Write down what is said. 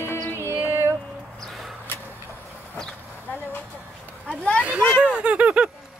You. I blow it out.